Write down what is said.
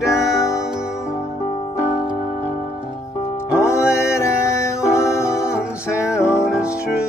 Down. All that I once held is true.